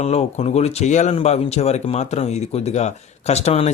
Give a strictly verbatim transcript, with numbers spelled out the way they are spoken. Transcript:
కొనుగోలు చేయాలని భావించే వారికి మాత్రం ఇది కొద్దిగా కష్టమైన.